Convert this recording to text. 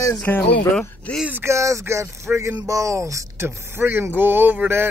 Camera, bro. These guys got friggin' balls to friggin' go over that.